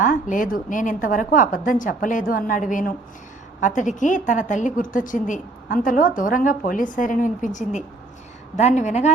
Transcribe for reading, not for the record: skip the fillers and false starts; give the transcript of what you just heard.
లేదు, నేను ఇంతవరకు అబద్ధం చెప్పలేదు అన్నాడు వేణు. అతడికి తన తల్లి గుర్తొచ్చింది. అంతలో దూరంగా పోలీస్ సైరన్ వినిపించింది. దాన్ని వినగానే.